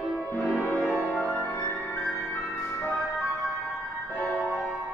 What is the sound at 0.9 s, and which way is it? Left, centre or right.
Music, left.